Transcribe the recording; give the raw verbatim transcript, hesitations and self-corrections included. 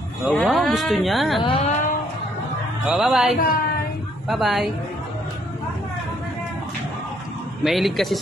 Oh, wow, gusto niya. Wow. Oh, bye-bye. Bye. Bye-bye. Mahilig kasi.